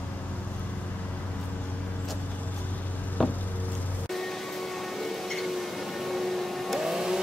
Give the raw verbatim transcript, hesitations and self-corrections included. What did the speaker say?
(no speech)